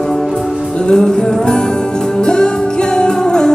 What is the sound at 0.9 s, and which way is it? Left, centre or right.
Music, left.